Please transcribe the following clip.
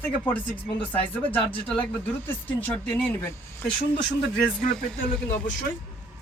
থেকে 46 পর্যন্ত সাইজ হবে। যার যেটা লাগবে দ্রুত স্ক্রিনশট দিয়ে নিয়ে নেবেন। এই সুন্দর সুন্দর ড্রেসগুলো পেতে হলে কিন্তু অবশ্যই।